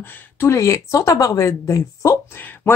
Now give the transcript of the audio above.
Tous les liens sont en barre d'infos. Moi,